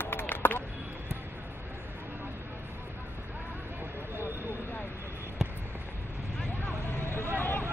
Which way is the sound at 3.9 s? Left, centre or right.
Right.